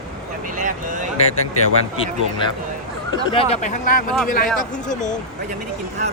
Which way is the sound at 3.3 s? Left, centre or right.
Centre.